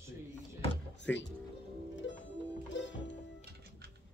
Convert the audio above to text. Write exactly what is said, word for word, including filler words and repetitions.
Sí.